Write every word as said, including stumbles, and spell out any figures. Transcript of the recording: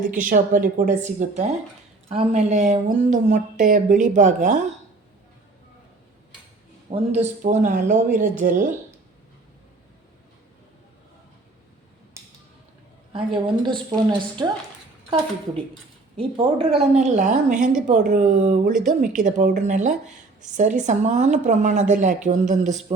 ಅದಕ್ಕೆ ಶಾಪಲ್ಲಿ ಕೂಡ ಸಿಗುತ್ತೆ. ಆಮೇಲೆ ಒಂದು ಮೊಟ್ಟೆಯ ಬಿಳಿ ಭಾಗ, ಒಂದು spoon aloe vera gel, ಹಾಗೆ ಒಂದು ಸ್ಪೂನಷ್ಟು ಕಾಫಿ ಪುಡಿ. ಈ ಪೌಡ್ರುಗಳನ್ನೆಲ್ಲ, ಮೆಹಂದಿ ಪೌಡ್ರು ಉಳಿದು ಮಿಕ್ಕಿದ ಪೌಡ್ರನ್ನೆಲ್ಲ ಸರಿ ಸಮಾನ ಪ್ರಮಾಣದಲ್ಲಿ ಹಾಕಿ ಒಂದೊಂದು ಸ್ಪೂನ್.